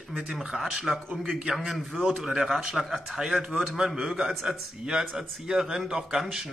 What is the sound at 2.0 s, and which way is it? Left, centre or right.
A man's voice, centre.